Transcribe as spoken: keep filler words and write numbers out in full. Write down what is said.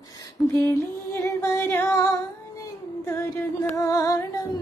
വെളിയിൽ വരാനെന്തൊരു നാണം.